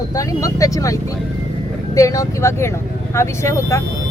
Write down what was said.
होतं आणि मग त्याची माहिती देणं किंवा घेणं हा विषय होता.